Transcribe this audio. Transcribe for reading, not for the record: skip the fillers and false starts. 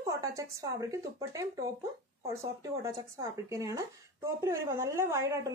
കോട്ട checks fabric. ദുപ്പട്ടയും ടോപ്പും സോഫ്റ്റ് കോട്ട ചെക്സ് ഫാബ്രിക് തന്നെയാണ്. ടോപ്പിൽ ഒരു നല്ല വൈഡ് ആയിട്ടുള്ള.